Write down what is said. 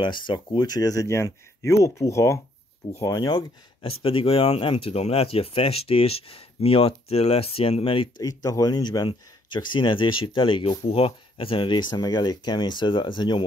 Lesz a kulcs, hogy ez egy ilyen jó puha, puha anyag, ez pedig olyan, nem tudom, lehet, hogy a festés miatt lesz ilyen, mert itt, ahol nincs benne csak színezés, itt elég jó puha, ezen a részen meg elég kemény, szóval ez a nyomó.